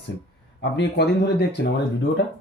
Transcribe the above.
আপনি কদিন ধরে দেখছেন আমার এই ভিডিওটা?